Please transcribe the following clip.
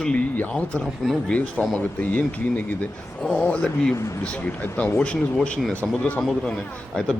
ಅಲ್ಲಿ ಯಾವ ಥರ ವೇವ್ಸ್ ಫಾರ್ಮ್ ಆಗುತ್ತೆ, ಏನು ಕ್ಲೀನಾಗಿದೆ, all that we see it, ಆಯಿತಾ? Ocean is ocean, ಸಮುದ್ರ ಸಮುದ್ರನೇ, ಆಯಿತಾ?